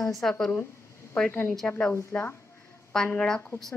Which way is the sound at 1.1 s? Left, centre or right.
Centre.